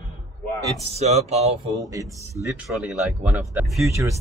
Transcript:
Wow. It's so powerful. It's literally like one of the futurist.